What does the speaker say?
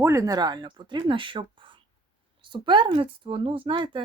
Волі нереально потрібно, щоб суперництво, ну, знаєте.